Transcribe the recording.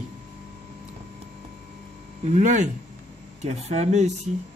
L'œil qui est fermé ici.